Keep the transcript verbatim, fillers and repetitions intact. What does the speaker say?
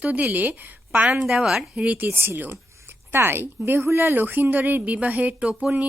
দিলে পান দেওয়ার রীতি ছিল। তাই বেহুলা লক্ষিন্দরের বিবাহে টোপর নিয়ে।